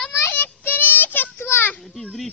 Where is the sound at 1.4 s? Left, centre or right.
Left.